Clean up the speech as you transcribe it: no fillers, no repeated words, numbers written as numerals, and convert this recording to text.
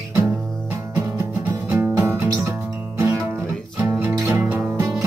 (no speech)